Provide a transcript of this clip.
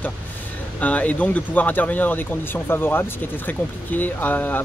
Et donc de pouvoir intervenir dans des conditions favorables, ce qui était très compliqué.